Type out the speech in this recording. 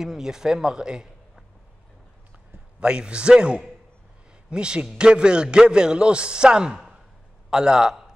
יפה מראה. ויבזהו, מי שגבר גבר לא שם על.